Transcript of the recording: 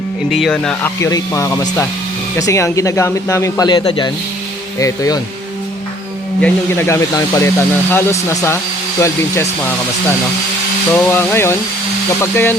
Hindi yun accurate, mga kamasta. Kasi nga, ang ginagamit naming paleta dyan, eto yon. Yan yung ginagamit namin paleta na halos nasa 12 inches, mga kamasta, no? So ngayon, kapag kaya